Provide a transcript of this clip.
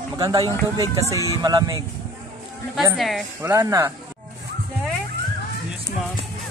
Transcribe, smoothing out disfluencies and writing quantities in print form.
Maganda yung tubig kasi malamig. Ano pa, Yan. sir? Wala na. Sir? Yes, ma'am.